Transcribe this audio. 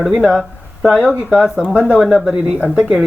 ನಡುವಿನ ಪ್ರಾಯೋಗಿಕ ಸಂಬಂಧವನ್ನು ಬರೀರಿ ಅಂತ ಕೇಳಿ.